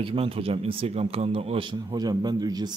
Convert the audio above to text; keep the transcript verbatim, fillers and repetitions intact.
Ercüment Hocam Instagram kanalından ulaşın. Hocam ben de ücretsiz.